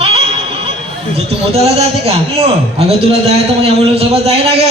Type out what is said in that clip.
म्हणजे तू मुताला जाते का? मग. अगं, तुला जायचं मग या मुलांसोबत जाय ना ग.